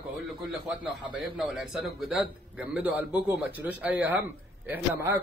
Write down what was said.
وأقول لكل اخواتنا وحبايبنا والعرسان الجداد، جمدوا قلبكم وما تشيلوش اي هم، إحنا معاكم.